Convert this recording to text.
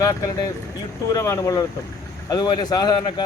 യുവാക്കളുടെ തീട്ടൂരമാണ് മുളർത്തും. അതുപോലെ സാധാരണക്കാർ.